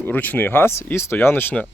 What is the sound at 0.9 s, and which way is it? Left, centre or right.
Speech, left.